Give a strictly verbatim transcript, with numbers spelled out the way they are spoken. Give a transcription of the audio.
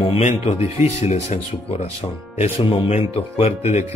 Momentos difíciles en su corazón. Es un momento fuerte de